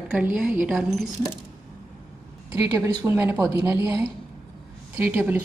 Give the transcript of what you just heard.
कर लिया है, ये डालूंगी इसमें। 3 टेबल स्पून मैंने पुदीना लिया है, 3 टेबल।